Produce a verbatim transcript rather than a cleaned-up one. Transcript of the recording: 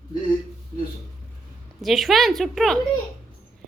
Jashwanth, சுட்டுரும்.